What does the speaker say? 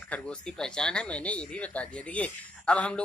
खरगोश की पहचान है, मैंने ये भी बता दिया। देखिए अब हम लोग।